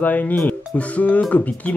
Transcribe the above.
材に薄くビキ